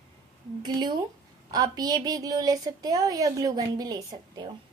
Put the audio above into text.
Glue, आप ये भी ग्लू ले सकते हो या ग्लू गन भी ले सकते हो।